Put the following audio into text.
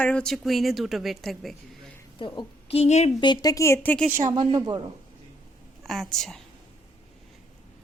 আর হচ্ছে কুইনে দুটো বেড থাকবে। তো কিংয়ের বেডটা কি এর থেকে সামান্য বড়? আচ্ছা।